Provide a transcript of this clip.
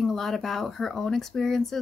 A lot about her own experiences.